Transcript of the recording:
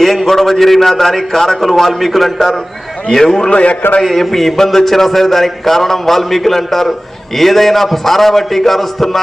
ఏం గొడవ జరిగినా దానికి కారకులు వాల్మీకులు అంటారు. ఏ ఊర్లో ఎక్కడ ఏ ఇబ్బంది వచ్చినా సరే దానికి కారణం వాల్మీకులు అంటారు. ఏదైనా సారాబట్టి కారుస్తున్నా.